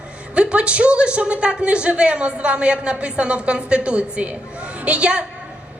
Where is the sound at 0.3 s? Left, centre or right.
Centre.